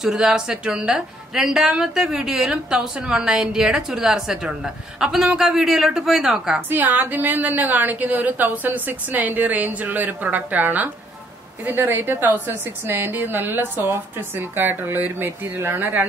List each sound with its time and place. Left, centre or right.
0.0 s a woman's voice: centre
6.7 s a woman's voice: right